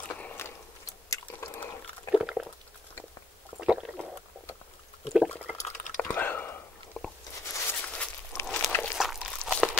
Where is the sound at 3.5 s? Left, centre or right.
Centre.